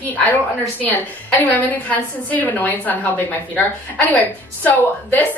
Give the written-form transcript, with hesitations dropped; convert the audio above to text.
Feet. I don't understand. Anyway, I'm in a constant state of annoyance on how big my feet are. Anyway, so this